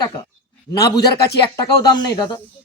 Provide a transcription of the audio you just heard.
টাকা, না বুঝার কাছে এক টাকাও দাম নেই দাদা।